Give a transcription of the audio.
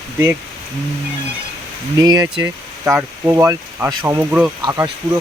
বেগ নিয়েছে তার প্রবল, আর সমগ্র আকাশ পুরো।